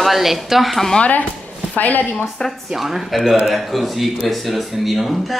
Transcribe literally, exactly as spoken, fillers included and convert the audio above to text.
Cavalletto, amore, fai la dimostrazione. Allora, così questo è lo stendino montato.